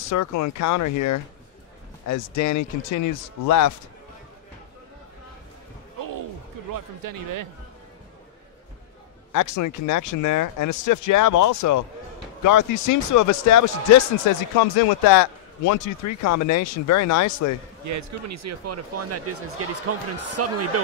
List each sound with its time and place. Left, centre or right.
0.1 s speech: left
6.7 s speech: right
9.3 s speech: left
17.8 s speech: right